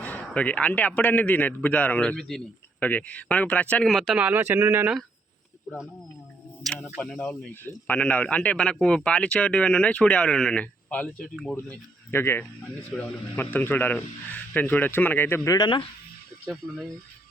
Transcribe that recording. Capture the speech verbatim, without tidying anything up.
Okay, అంటే అప్పుడు ఎన్ని దీని బుధవారం రోజు? ఎనిమిది దీని. ఓకే, మనకు ప్రస్తుతానికి మొత్తం ఆల్మోస్ట్ ఎన్ని ఉన్నాయన్నా? ఇప్పుడు అన్న ఉన్నాయన్న పన్నెండు ఆవులు ఉన్నాయి ఇప్పుడు. పన్నెండు ఆవులు. అంటే మనకు పాలిచ్చేటివి ఎన్ని ఉన్నాయి, చూడి ఆవులు ఎన్ని ఉన్నాయి? పాలు చెట్టు మూడు ఉన్నాయి. ఓకే. అన్ని చూడాలి ఉన్నాయి. మొత్తం చూడాలి ఫ్రెండ్స్, చూడొచ్చు. మనకైతే బ్రీడ్ అన్న? హెచ్ఎఫ్లు ఉన్నాయి.